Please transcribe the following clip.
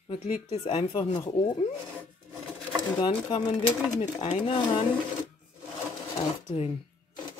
Man klickt es einfach nach oben und dann kann man wirklich mit einer Hand aufdrehen.